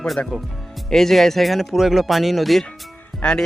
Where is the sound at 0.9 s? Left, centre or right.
Centre.